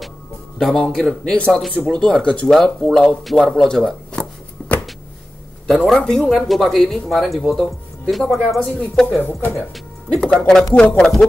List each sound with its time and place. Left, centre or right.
0.6 s speech: centre
1.5 s speech: centre
1.9 s speech: centre
4.6 s a sound: centre
5.7 s speech: centre